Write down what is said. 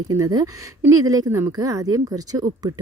ഇനി ഇതിലേക്ക് നമുക്ക് ആദ്യം കുറച്ച് ഉപ്പിട്ട്